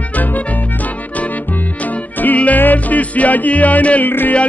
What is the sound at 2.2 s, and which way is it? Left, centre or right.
Music, left.